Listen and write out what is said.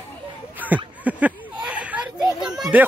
دې.